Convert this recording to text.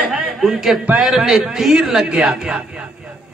उनके पैर में तीर लग गया था।